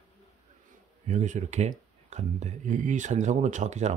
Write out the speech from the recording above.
여기서 이렇게 갔는데 이 사진상으로는 정확히 잘 안.